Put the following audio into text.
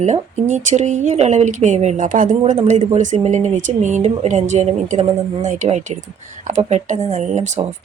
ഇനി ചെറിയൊരു അളവിലേക്ക് വേവേ ഉള്ളൂ. അപ്പോൾ അതും കൂടെ നമ്മൾ ഇതുപോലെ സിമ്മിൽ തന്നെ വെച്ച് വീണ്ടും ഒരു 5 മിനിറ്റ് നമ്മൾ നന്നായിട്ട് വഴറ്റിയെടുക്കും. അപ്പോൾ പെട്ടെന്ന് നല്ല സോഫ്റ്റ്.